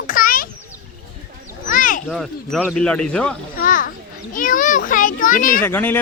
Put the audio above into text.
ખાય? જળ બિલાડી છે હો. હા, એ હું ખાય તો. કેટલી છે ગણી લે.